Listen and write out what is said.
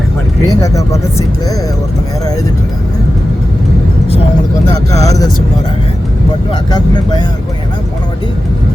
பிரியங்கா அக்கா பக்கத்து சீட்டில் ஒருத்தவங்க யாரோ அழுதுட்டு இருக்காங்க. ஸோ அவங்களுக்கு வந்து அக்கா ஆறுதல் சொல்ல வராங்க. பட் அக்காவுக்குமே பயம் இருக்கும். ஏன்னா போன வாட்டி